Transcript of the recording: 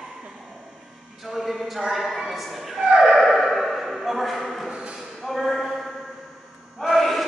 You totally gave me a target. I missed it. Over. Over. Bodie!